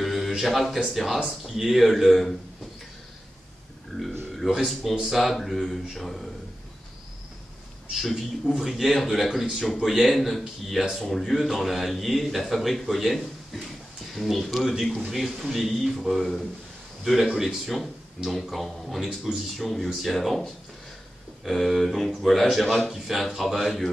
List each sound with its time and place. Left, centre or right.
0.0 s a sound: centre
0.4 s speech: centre
4.4 s speech: centre
8.1 s speech: centre